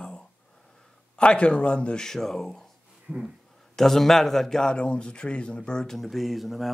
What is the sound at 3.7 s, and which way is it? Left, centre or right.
Speech, centre.